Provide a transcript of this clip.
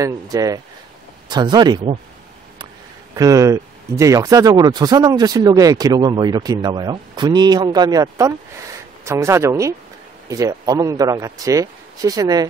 이제 전설이고, 그 이제 역사적으로 조선왕조실록의 기록은 뭐 이렇게 있나 봐요. 군의 현감이었던 정사종이 이제 엄흥도랑 같이 시신을